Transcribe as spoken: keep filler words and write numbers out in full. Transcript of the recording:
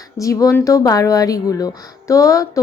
জীবন্ত বারোয়ারিগুলো। তো।